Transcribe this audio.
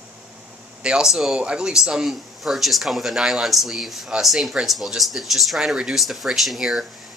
They also, I believe some perches come with a nylon sleeve. Same principle, just trying to reduce the friction here.